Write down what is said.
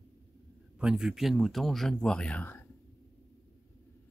Point de vue pied de mouton, je ne vois rien.